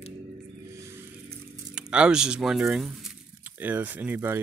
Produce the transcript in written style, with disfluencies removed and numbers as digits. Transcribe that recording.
I was just wondering if anybody